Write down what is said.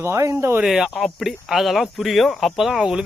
வாழ்ந்த ஒரு அப்படி அதெல்லாம் புரியும். அப்பதான் அவங்களுக்கு.